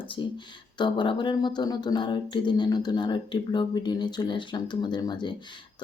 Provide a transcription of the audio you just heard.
আছি। তো বরাবরের মতো নতুন আরও একটি দিনে নতুন আরও একটি ব্লগ ভিডিও নিয়ে চলে আসলাম তোমাদের মাঝে। তো।